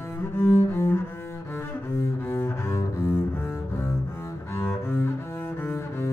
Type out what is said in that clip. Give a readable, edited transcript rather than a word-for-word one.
(no speech)